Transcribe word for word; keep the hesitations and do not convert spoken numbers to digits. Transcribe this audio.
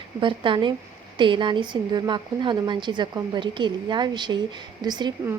भरताने तेल आणि सिंदूर माखून हनुमानची जखम बरी केली. याविषयी दुसरी.